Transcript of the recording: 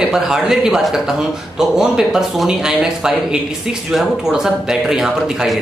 Paper hardware की बात करता हूं तो on paper Sony IMX586 जो है वो थोड़ा सा बेटर यहां पर दिखाई देता।